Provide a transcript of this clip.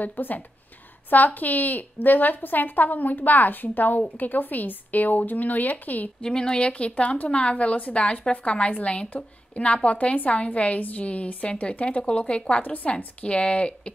18%. Só que 18% estava muito baixo, então o que que eu fiz? Eu diminuí aqui tanto na velocidade para ficar mais lento e na potência, ao invés de 180, eu coloquei 400, que é